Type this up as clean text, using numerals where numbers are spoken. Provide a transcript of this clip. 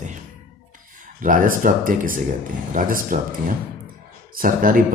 हैं। राजस्व प्राप्तियां किसे कहते हैं? राजस्व प्राप्तियां सरकारी।